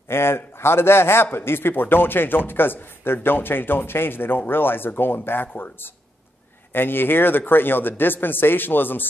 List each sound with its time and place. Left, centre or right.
0.1 s a man's voice: left